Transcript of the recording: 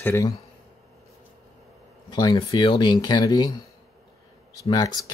Hitting. Playing the field, Ian Kennedy. It's Max